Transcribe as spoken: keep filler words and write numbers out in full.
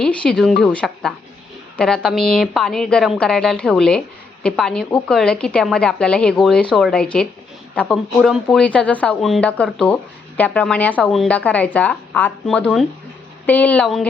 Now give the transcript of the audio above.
शिजून घेऊ शकता. तर आता मी पाणी गरम करायला ठेवले. ते पाणी उकळलं की त्यामध्ये आपल्याला हे गोळे सोडायचे. तर आपण पुरणपोळीचा जसा उंडा करतो त्याप्रमाणे असा उंडा करायचा. आतमधून तेल लावून.